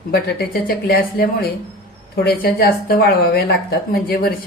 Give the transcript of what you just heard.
बटाट्याच्या चकल्या असल्यामुळे थोड्याशा जास्त वाळवाव्या लागतात, म्हणजे वर्ष.